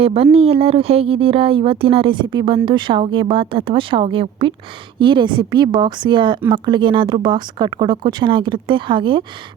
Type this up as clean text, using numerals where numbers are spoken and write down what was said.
ಬನ್ನಿ, ಎಲ್ಲರೂ ಹೇಗಿದ್ದೀರಾ? ಇವತ್ತಿನ ರೆಸಿಪಿ ಬಂದು ಶಾವಿಗೆ ಬಾತ್ ಅಥವಾ ಶಾವಿಗೆ ಉಪ್ಪಿಟ್ಟು. ಈ ರೆಸಿಪಿ ಬಾಕ್ಸ್ಗೆ ಮಕ್ಕಳಿಗೇನಾದರೂ ಬಾಕ್ಸ್ ಕಟ್ಕೊಡೋಕ್ಕೂ ಚೆನ್ನಾಗಿರುತ್ತೆ, ಹಾಗೆ.